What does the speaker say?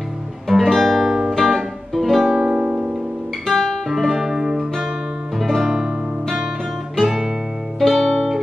(no speech)